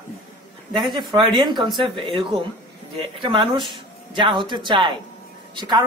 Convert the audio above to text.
দেখা যায় Freudian concept এরকম যে একটা মানুষ যা হতে চায় সে কারো।